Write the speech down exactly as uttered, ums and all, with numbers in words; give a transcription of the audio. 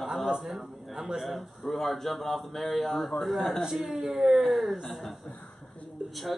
I'm listening. I'm listening. Brewheart jumping off the Marriott. Brewheart. Cheers. Chug.